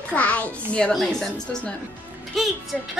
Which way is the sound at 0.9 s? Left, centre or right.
Centre.